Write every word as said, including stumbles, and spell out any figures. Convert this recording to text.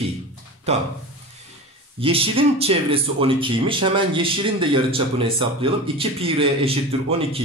Pi. Tamam. Yeşilin çevresi on ikiymiş. Hemen yeşilin de yarıçapını hesaplayalım. iki pi r eşittir on iki.